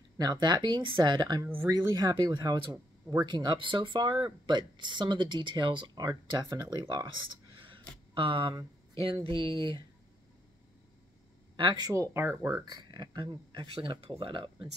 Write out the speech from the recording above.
Now, that being said, I'm really happy with how it's working up so far, but some of the details are definitely lost. In the actual artwork, I'm actually going to pull that up and